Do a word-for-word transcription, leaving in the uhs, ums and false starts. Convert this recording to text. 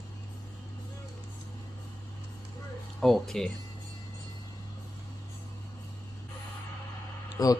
โอเค โอ